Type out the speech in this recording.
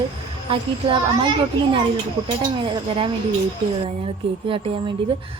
ആക്കിയിട്ടുള്ള അമ്മായിക്ക് ഒട്ടും തന്നെ അറിയില്ല. അപ്പോൾ കുട്ടേട്ടൻ വരാൻ വേണ്ടി വെയിറ്റ് ചെയ്തതാണ് ഞങ്ങൾ കേക്ക് കട്ട് ചെയ്യാൻ വേണ്ടിയിട്ട്.